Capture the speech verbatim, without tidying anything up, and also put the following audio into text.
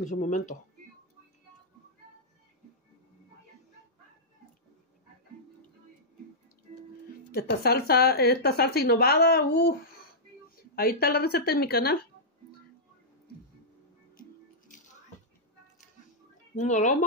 En su momento. Esta salsa, esta salsa innovada, uff. Ahí está la receta en mi canal. Un aroma.